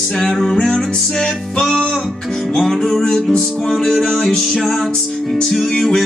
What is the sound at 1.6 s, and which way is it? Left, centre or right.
Music, centre.